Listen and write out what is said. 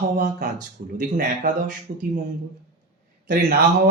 হওয়া কাজগুলো, দেখুন একাদশপতি মঙ্গল, তাহলে না হওয়া।